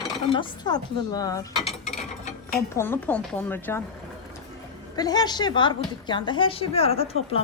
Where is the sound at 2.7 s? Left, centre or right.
Centre.